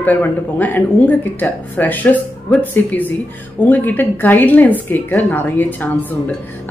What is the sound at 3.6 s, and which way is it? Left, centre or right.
A woman's voice, left.